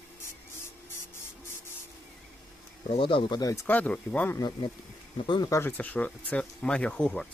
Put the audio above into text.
Провода випадають з кадру, і вам, напевно, кажеться, що це магія Хогвартс.